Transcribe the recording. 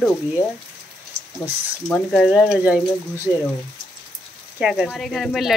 हो गई है, बस मन कर रहा है रजाई में घुसे रहो। क्या कर हमारे घर में।